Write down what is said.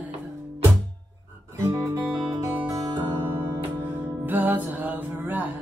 Birds have arrived.